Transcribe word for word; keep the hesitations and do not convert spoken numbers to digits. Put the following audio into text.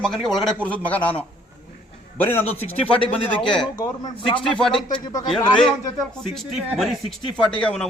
ಮಗನಿಗೆ ಒಳಗಡೆ ಕೂರಿಸೋದು ಮಗ ನಾನು. ಬರೀ ನಂದೊಂದು ಸಿಕ್ಸ್ಟಿ ಫಾರ್ಟಿಗೆ ಬಂದಿದ್ದಕ್ಕೆ. ಅವ್ನು government sixty forty ಹೇಳ್ರಿ. ತೆಗಿಬೇಕಾದ್ರೆ ನಾನು ಅವ್ನ್ ಜೊತೆಲಿ ಕೂತಿದ್ದೀನಿ. ಸಿಕ್ಸ್ಟಿ ಬರೀ ಸಿಕ್ಸ್ಟಿ ಫಾರ್ಟಿಗೆ ಅವನ.